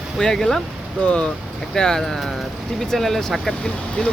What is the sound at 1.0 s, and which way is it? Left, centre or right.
Speech, left.